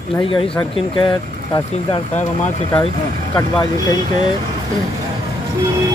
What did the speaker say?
नहीं गई सरकिन के तहसीलदार साहब हमारी शिकायत कटवा कहीं के।